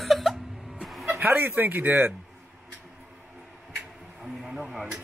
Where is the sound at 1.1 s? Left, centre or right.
Right.